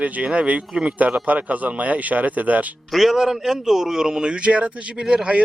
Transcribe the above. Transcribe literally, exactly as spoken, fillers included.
Gireceğine ve yüklü miktarda para kazanmaya işaret eder. Rüyaların en doğru yorumunu yüce yaratıcı bilir. Hayır.